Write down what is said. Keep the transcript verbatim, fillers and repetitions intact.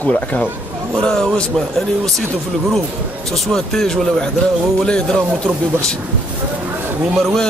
كورة اكاهو. وراه اسمع، أنا وصيته في ال groupe، سواء تاج ولا واحد، راه هو وليد راه متربي برشا ومروان.